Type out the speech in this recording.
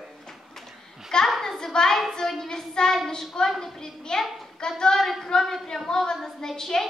Как называется универсальный школьный предмет, который, кроме прямого назначения,